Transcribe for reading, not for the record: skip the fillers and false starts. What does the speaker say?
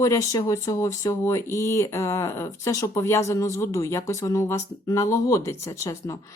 Говорящого цього всього, і все, що пов'язано з водою. Якось воно у вас налагодиться, чесно.